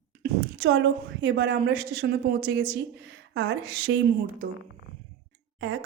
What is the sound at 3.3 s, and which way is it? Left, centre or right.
Speech, right.